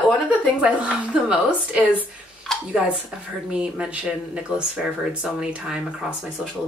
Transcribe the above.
One of the things I love the most is, you guys have heard me mention Nicholas Fairford so many times across my social